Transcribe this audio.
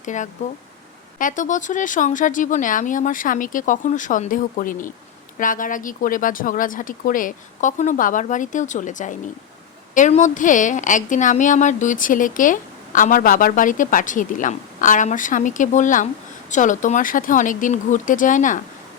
রাখবো। এত বছরের সংসার জীবনে আমি আমার স্বামীকে কখনো সন্দেহ করিনি, রাগারাগি করে বা ঝগড়াঝাটি করে কখনো বাবার বাড়িতেও চলে যাইনি। এর মধ্যে একদিন আমি আমার দুই ছেলেকে আমার বাবার বাড়িতে পাঠিয়ে দিলাম আর আমার স্বামীকে বললাম, চলো তোমার সাথে অনেক দিন ঘুরতে যায় না।